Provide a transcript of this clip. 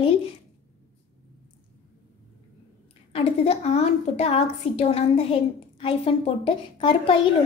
அடுத்தது ஆன் போட்டு ஆக்சிடோன் அந்த ஹைஃபன் போட்டு கருப்பையில்.